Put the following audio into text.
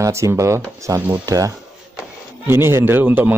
Sangat simpel, sangat mudah. Ini handle untuk